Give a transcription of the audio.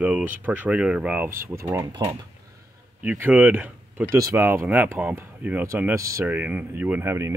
Those pressure regulator valves with the wrong pump. You could put this valve in that pump, even though it's unnecessary, and you wouldn't have any.